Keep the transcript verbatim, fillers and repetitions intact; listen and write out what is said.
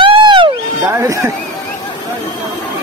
दामी।